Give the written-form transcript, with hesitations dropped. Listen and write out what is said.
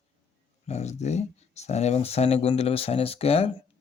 Plus দিই, sign এবং সাইনে গুণ দিলে হবে সাইন স্কোয়ার।